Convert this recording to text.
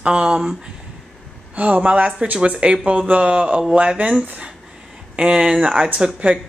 Oh, my last picture was April the 11th, and I took